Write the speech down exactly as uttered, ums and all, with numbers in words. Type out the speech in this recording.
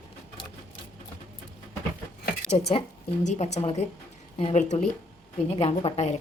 വെച്ച ഇഞ്ചി, പച്ചമുളക്, വെളുത്തുള്ളി, പിന്നെ ഗ്രാമ്പു, പട്ട, ഏലക്ക.